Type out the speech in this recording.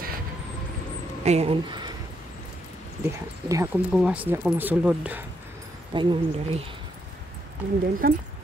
Ayan. Diha ko magawas, diha ko masulod. Paingon diri. And then come.